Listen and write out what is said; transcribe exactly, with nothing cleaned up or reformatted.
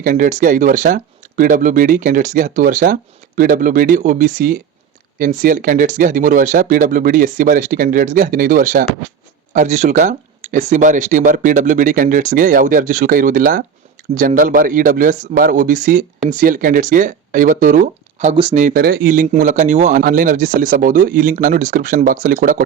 ಕ್ಯಾಂಡಿಡೇಟ್ಸ್ಗೆ ಐದು ವರ್ಷ, P W B D ಕ್ಯಾಂಡಿಡೇಟ್ಸ್ಗೆ ಹತ್ತು ವರ್ಷ, P W B D O B C N C L ಕ್ಯಾಂಡಿಡೇಟ್ಸ್ಗೆ ಹದಿಮೂರು ವರ್ಷ, P W B D S C bar S T ಕ್ಯಾಂಡಿಡೇಟ್ಸ್ಗೆ ಹದಿನೈದು ವರ್ಷ. ಅರ್ಜಿ ಶುಲ್ಕ: S C bar S T bar P W B D ಕ್ಯಾಂಡಿಡೇಟ್ಸ್ಗೆ ಯಾವುದೇ ಅರ್ಜಿ ಶುಲ್ಕ ಇರುವುದಿಲ್ಲ. General bar E W S bar O B C N C L ಕ್ಯಾಂಡಿಡೇಟ್ಸ್ಗೆ ಐವತ್ತು ರು. ಹಾಗೂ ಸ್ನೇಹಿತರೆ, ಈ ಲಿಂಕ್ ಮೂಲಕ ನೀವು ಆನ್ಲೈನ್ ಅರ್ಜಿ ಸಲ್ಲಿಸಬಹುದು. ಈ ಲಿಂಕ್ ನಾನು ಡಿಸ್ಕ್ರಿಪ್ಷನ್ ಬಾಕ್ಸಲ್ಲಿ ಕೂಡ.